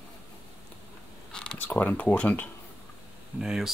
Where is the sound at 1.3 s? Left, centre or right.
Centre.